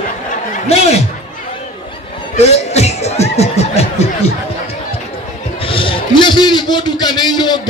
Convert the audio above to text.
Nawe. Niĩ Philip ndukanĩirwo.